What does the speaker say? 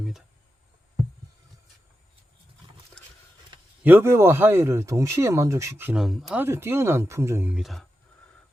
여배와 하해를 동시에 만족시키는 아주 뛰어난 품종입니다.